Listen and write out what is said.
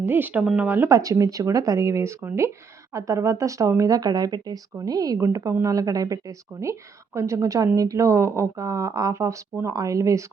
ఇష్టం ఉన్న వాళ్ళు పచ్చిమిర్చి కూడా తరిగి వేసుకోండి. ఆ తర్వాత స్టవ్ మీద కడాయి పెట్టేసుకొని, గుంట పొంగనాల కడాయి పెట్టేసుకొని కొంచెం కొంచెం అన్నిట్లో ఒక half half spoon oil వేసుకో.